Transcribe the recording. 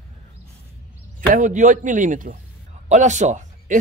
Ferro de 8 milímetros. Olha só.